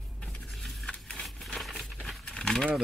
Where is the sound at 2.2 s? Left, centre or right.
Centre.